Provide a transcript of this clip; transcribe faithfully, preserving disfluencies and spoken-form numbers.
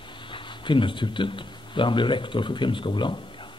Filminstitutet, där han blev rektor för filmskolan.